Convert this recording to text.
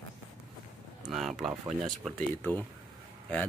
Nah, plafonnya seperti itu ya.